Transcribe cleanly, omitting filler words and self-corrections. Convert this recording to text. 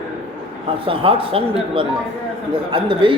Hot Sun இருக்கு பாருங்க, அந்த வெயில்.